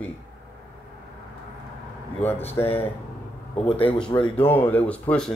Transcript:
You understand? But what they was really doing, they was pushing.